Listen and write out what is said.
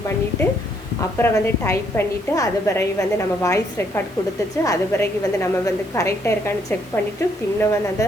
பண்ணிவிட்டு அப்புறம் வந்து டைப் பண்ணிவிட்டு அது பிறகு வந்து நம்ம வாய்ஸ் ரெக்கார்ட் கொடுத்துச்சு. அது பிறகு வந்து நம்ம வந்து கரெக்டாக இருக்கான்னு செக் பண்ணிவிட்டு பின்ன வந்து அந்த.